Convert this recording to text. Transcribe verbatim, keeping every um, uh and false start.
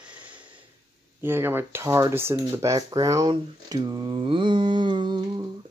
Yeah, I got my TARDIS in the background. Do.